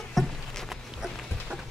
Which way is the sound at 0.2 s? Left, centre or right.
Centre.